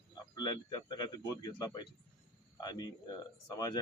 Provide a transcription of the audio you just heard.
आपल्याला त्यातनं काहीतरी बोध घेतला पाहिजे आणि समाजा.